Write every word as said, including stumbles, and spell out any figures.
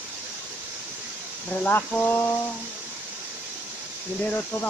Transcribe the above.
Relajo. Primero toda.